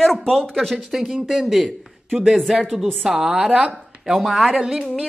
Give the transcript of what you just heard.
Primeiro ponto que a gente tem que entender, que o deserto do Saara é uma área